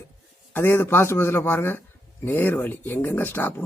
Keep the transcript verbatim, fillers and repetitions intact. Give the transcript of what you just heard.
அதே இது ஃபாஸ்ட் பஸ்ஸில் பாருங்கள், நேர் வழி, எங்கெங்கே ஸ்டாப்.